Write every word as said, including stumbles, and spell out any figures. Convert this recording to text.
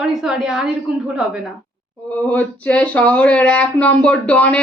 Sorry sorry, আর এরকম ভুল হবে না। ও হচ্ছে শহরের এক নম্বর ডনের।